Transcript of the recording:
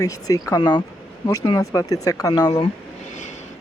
Цей канал. Можна назвати це каналом.